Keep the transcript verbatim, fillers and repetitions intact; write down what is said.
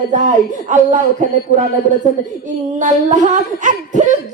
যায়। আল্লাহ ওখানে কোরআনে বলেছেন, ইন্নাল্লাহ।